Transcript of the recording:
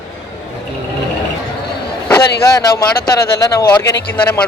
Sir, ಈಗ ನಾವು ಮಾಡೋ ಥರದೆಲ್ಲ ನಾವು ಆರ್ಗ್ಯಾನಿಕ್ ಇಂದಾನೆ.